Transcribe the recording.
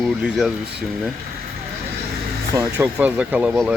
Uğurlayacağız biz şimdi. Sonra çok fazla kalabalığa.